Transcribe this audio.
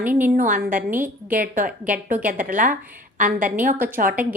నిన్ను అందరినీ గెట్ టుగెదర్లా అందరినీ ఒక చోట.